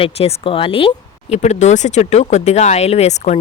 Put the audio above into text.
Spread చేసుకోవాలి. ఇప్పుడు దోశ చుట్టూ కొద్దిగా ఆయిల్ వేసుకోండి.